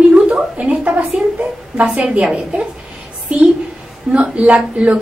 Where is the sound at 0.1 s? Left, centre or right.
Right.